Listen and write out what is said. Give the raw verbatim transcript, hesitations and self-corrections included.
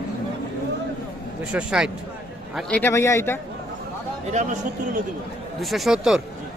দুশো ষাট। আর এটা ভাইয়া, এটা? এটা আমরা সত্তর হলে দেবো। দুশো সত্তর।